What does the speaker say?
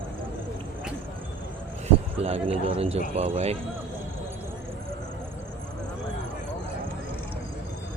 లాగిన దూరం చెప్పు బాబాయ్.